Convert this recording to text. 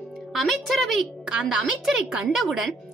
அந்த அமைச்சரை கண்டவுடன்